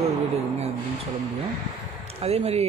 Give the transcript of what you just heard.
வீடுங்க அப்படின்னு சொல்ல முடியும். அதேமாதிரி.